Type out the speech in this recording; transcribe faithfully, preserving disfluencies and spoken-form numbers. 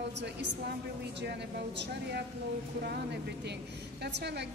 The Islam religion, about Sharia law, Quran, everything. That's why like.